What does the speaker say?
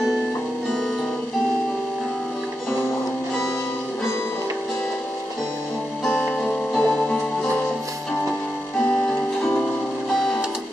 (no speech)